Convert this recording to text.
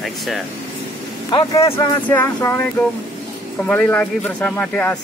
Action. Oke, selamat siang, assalamualaikum. Kembali lagi bersama DAC.